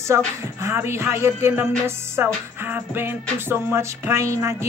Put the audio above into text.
So I be higher than a missile. I've been through so much pain, I get.